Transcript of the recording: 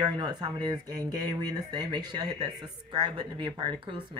You already know what time it is, gang gang. We in this thing. Make sure y'all hit that subscribe button to be a part of the crew.